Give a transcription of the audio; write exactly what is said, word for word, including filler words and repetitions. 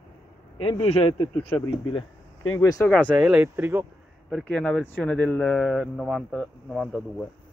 E in più c'è il tettuccio apribile, che in questo caso è elettrico perché è una versione del novanta, novantadue.